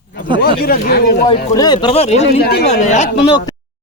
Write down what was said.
Brother, ಇಲ್ಲಿ ನಿಂತಿಲ್ವಲ್ಲ, ಯಾಕೆ ಮುಂದೆ?